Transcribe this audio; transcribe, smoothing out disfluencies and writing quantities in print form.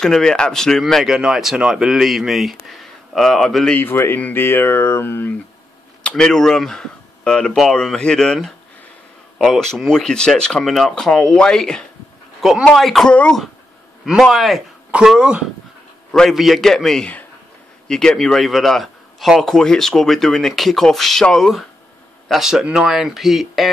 Going to be an absolute mega night tonight, believe me. I believe we're in the middle room, the bar room hidden. I got some wicked sets coming up, can't wait. Got my crew, Raver, you get me. You get me, Raver, the Hardcore Hit Squad, we're doing the kick-off show. That's at 9 p.m.